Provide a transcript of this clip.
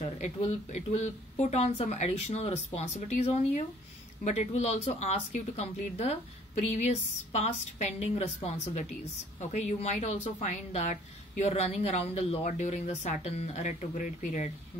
It will put on some additional responsibilities on you, but it will also ask you to complete the previous past pending responsibilities. Okay, you might also find that you're running around a lot during the Saturn retrograde period.